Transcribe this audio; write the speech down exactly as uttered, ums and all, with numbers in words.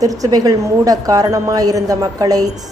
திருச்சபைகள் மூட காரணமாயிருந்த மக்களை.